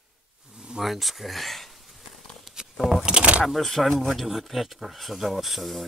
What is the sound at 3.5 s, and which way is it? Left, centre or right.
Speech, centre.